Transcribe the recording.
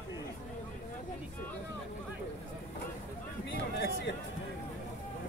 Mío, me decía.